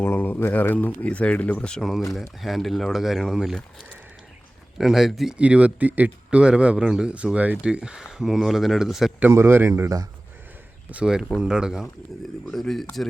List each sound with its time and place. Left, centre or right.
0.0 s speech: left
1.8 s speech: centre
4.8 s speech: centre
5.3 s speech: right
7.1 s speech: right; by 9.1 s centre
9.4 s speech: right
11.0 s speech: centre
12.5 s speech: centre